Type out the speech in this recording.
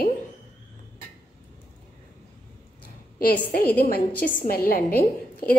వేస్తే ఇది మంచి స్మెల్ అండి. ఇది.